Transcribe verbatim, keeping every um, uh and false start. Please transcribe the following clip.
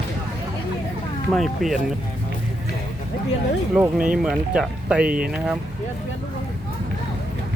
ไม่เปลี่ยน ลูกนี้เหมือนจะตีนะครับ เปลี่ยนเปลี่ยนลูก